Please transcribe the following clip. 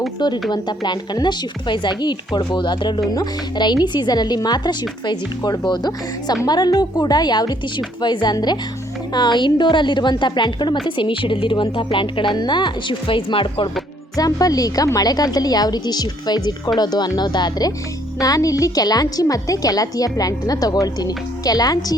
Outdoor ಇರುವಂಥ ಪ್ಲ್ಯಾಂಟ್ಗಳನ್ನು shift wise ಆಗಿ ಇಟ್ಕೊಳ್ಬೋದು. ಅದರಲ್ಲೂ ರೈನಿ ಸೀಸನಲ್ಲಿ ಮಾತ್ರ ಶಿಫ್ಟ್ ವೈಸ್ ಇಟ್ಕೊಳ್ಬೋದು. ಸಮ್ಮರಲ್ಲೂ ಕೂಡ ಯಾವ ರೀತಿ ಶಿಫ್ಟ್ ವೈಸ್ ಅಂದರೆ, ಇಂಡೋರಲ್ಲಿರುವಂಥ ಪ್ಲ್ಯಾಂಟ್ಗಳು ಮತ್ತು ಸೆಮಿ ಶೇಡಲ್ಲಿರುವಂಥ ಪ್ಲ್ಯಾಂಟ್ಗಳನ್ನು ಶಿಫ್ಟ್ ವೈಸ್ ಮಾಡ್ಕೊಳ್ಬೋದು. ಎಕ್ಸಾಂಪಲ್, ಈಗ ಮಳೆಗಾಲದಲ್ಲಿ ಯಾವ ರೀತಿ ಶಿಫ್ಟ್ ವೈಸ್ ಇಟ್ಕೊಳ್ಳೋದು ಅನ್ನೋದಾದರೆ, ನಾನಿಲ್ಲಿ ಕೆಲಾಂಚಿ ಮತ್ತು ಕೆಲಾತಿಯ ಪ್ಲ್ಯಾಂಟನ್ನ ತೊಗೊಳ್ತೀನಿ. ಕೆಲಾಂಚಿ.